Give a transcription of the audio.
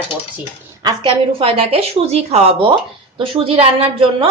করছি। আজকে আমি রুফায়দাকে সুজি খাওয়াবো। তো সুজি রান্নার জন্য